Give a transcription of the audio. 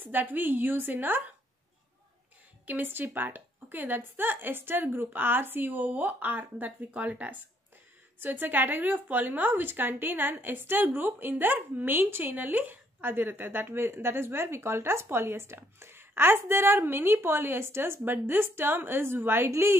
That we use in our chemistry part. Okay, that's the ester group, RCOOR that we call it as. So it's a category of polymer which contain an ester group in their main chain ಅಲ್ಲಿ ಅದಿರುತ್ತೆ. That is where we call it as polyester. As there are many polyesters, but this term is widely